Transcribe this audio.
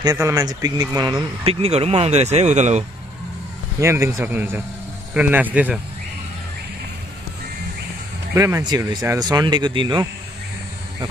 यहाँ तल मान्छे पिकनिक मनाउनु, पिकनिकहरू पनि मनाउँदो रहेछ है उता। हो, यहाँ देख्न सक्नुहुन्छ, पुरा नाच्दैछ, पुरा मान्छेहरू रहेछ। आज सन्डेको दिन हो।